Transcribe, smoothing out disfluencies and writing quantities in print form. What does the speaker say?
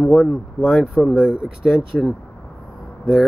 One line from the extension there.